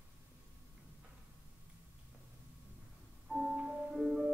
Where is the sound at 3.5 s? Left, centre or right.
Centre.